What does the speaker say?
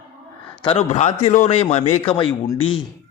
తను భ్రాంతిలోనే మమేకమై ఉండి.